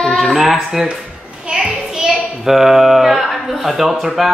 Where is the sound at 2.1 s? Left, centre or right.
Centre.